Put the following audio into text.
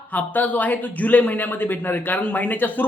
हप्ता जो आहे तो जुलै महिन्यामध्ये भेटणार आहे, कारण महिन्याच्या सुरुवात.